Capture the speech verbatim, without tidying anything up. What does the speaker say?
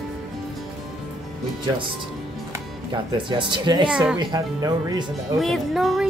We just got this yesterday, Yeah. so we have no reason to open it. We have no reason.